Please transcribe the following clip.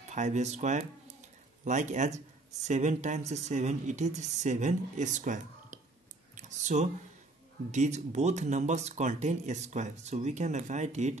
5 square. Like as 7 times 7, it is 7 square. So these both numbers contain a square. So we can write it.